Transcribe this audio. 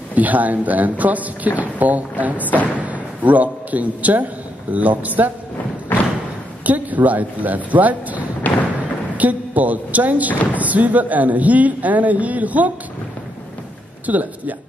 Behind and cross, kick, ball and stop. Rocking chair, lock step, kick, right, left, right, kick, ball, change, swivel and a heel and a heel, hook to the left, yeah.